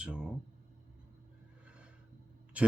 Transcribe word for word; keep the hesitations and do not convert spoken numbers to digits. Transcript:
그죠?